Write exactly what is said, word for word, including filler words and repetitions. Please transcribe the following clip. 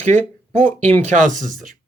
Ki bu imkansızdır.